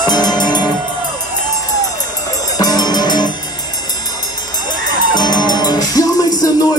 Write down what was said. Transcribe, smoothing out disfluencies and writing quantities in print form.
Y'all make some noise.